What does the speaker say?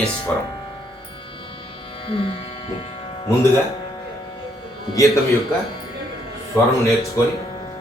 స్వరం. ముందుగా గీతం యొక్క స్వరం నేర్చుకొని.